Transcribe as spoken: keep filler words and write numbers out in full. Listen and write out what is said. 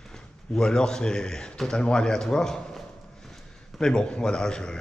Ou alors c'est totalement aléatoire. Mais bon, voilà, je,